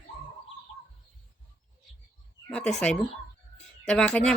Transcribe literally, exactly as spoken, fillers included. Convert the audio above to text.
มาแต่ไสบุ แต่ว่าคันยาม